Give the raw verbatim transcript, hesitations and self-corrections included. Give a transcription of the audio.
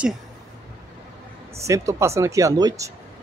Sempre tô passando aqui à noite.